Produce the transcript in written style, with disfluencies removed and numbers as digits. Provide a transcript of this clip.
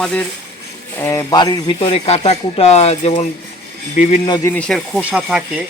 আমাদের বাড়ির ভিতরে কাটা কুটা যেমন বিভিন্ন জিনিসের খোসা থাকে।